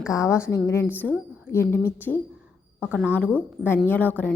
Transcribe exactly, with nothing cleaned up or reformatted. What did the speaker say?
కావాల్సిన ఇంగ్రీడియంట్స్: ఎండుమిర్చి ఒక నాలుగు, ధనియాలు ఒక రెండు.